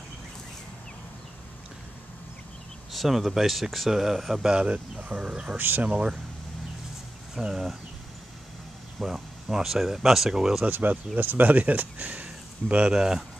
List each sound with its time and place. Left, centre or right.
2.9 s speech: centre
5.6 s speech: right
5.9 s speech: right
7.3 s speech: centre
9.0 s speech: centre
10.6 s speech: right
12.9 s speech: centre